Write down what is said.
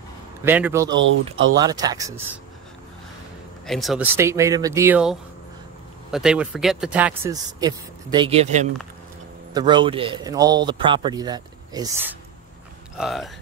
Vanderbilt owed a lot of taxes. And so the state made him a deal that they would forget the taxes if they give him the road and all the property that is